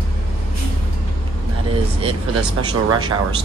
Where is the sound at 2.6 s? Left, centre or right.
Centre.